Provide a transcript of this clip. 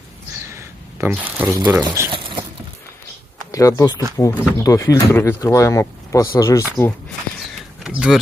Там розберемось. Для доступу до фільтру відкриваємо пасажирську.